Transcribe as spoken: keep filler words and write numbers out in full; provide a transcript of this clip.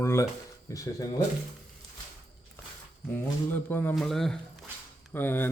മുകളിലെ വിശേഷങ്ങൾ. മുകളിലിപ്പോൾ നമ്മൾ.